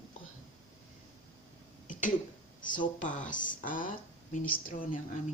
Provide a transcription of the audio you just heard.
Itlog, sopas at minestrone ang aming.